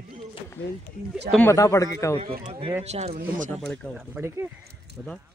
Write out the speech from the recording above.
तुम बताओ पढ़ के क्या होते हो? तुम बताओ पढ़ के क्या होते हो? पढ़ के बताओ।